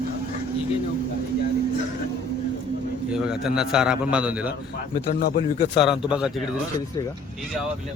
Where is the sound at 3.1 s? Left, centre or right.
Centre.